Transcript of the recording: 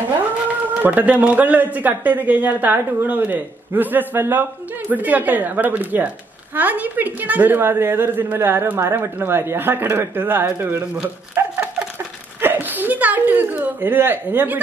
പൊട്ടത്തെ മുകളിൽ വെച്ച് കട്ട് ചെയ്ത് കഴിഞ്ഞാൽ താഴോട്ട് വീണോല്ലേ? Useless fellow. പിടിച്ച് കട്ട് ചെയ്യാ, അവിടെ പിടിക്കുക. ഇതൊരു മാതിരി ഏതൊരു സിനിമയിലും ആരോ മരം വെട്ടണ മാതിരി ആ കട വെട്ടുന്നത് താഴോട്ട് വീണുമ്പോ. ഇനി ഞാൻ.